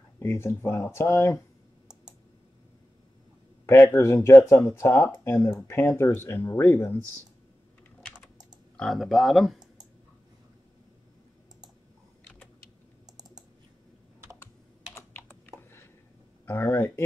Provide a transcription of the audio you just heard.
Eighth and final time. Packers and Jets on the top, and the Panthers and Ravens on the bottom. All right,